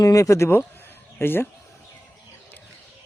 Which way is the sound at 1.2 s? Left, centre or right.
Left.